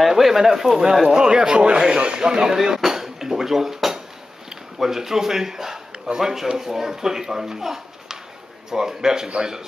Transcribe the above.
Wait a minute, photo now. Oh, yeah, photo. Individual wins a trophy, a voucher for £20 for merchandise at the